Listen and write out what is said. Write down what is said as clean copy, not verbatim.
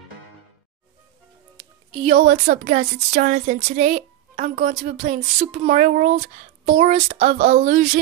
Yo, what's up guys? It's Jonathan. Today I'm going to be playing Super Mario World Forest of Illusion.